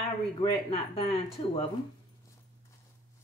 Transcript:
I regret not buying two of them.